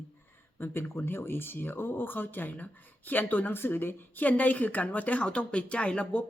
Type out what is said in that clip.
มันเป็นคนแถวเอเชีย โอ้ เข้าใจแล้ว เขียนตัวหนังสือเด้เขียนได้คือกันว่าแต่เราต้องไปจ่ายระบบ